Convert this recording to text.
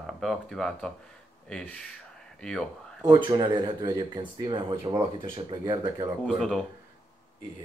Beaktiválta, és jó. Olcsón elérhető egyébként Steamen, hogyha valakit esetleg érdekel, akkor 20 dodó.